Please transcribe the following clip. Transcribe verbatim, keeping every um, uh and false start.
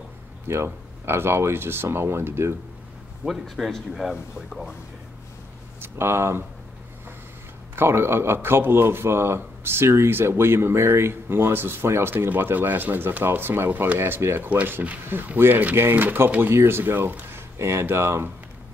You know, that was always just something I wanted to do. What experience do you have in play calling game? Um, called a, a, a couple of uh, series at William and Mary once. It was funny, I was thinking about that last night because I thought somebody would probably ask me that question. We had a game a couple of years ago, and um,